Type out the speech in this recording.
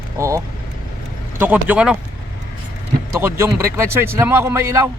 Oo. Tukod yung ano. Tukod yung brake light switch. Alam mo ako may ilaw.